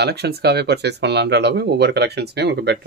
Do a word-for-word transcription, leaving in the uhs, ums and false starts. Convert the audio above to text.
கலெக்ஷன்ஸ்க்காகவே purchase பண்ணலான்ற அளவு ஒவ்வொரு கலெக்ஷன்ஸுமே உங்களுக்கு பெட்டர்.